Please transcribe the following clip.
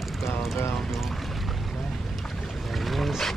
Down, down, down. There he is.